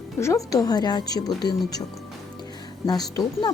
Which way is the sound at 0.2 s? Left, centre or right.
Centre.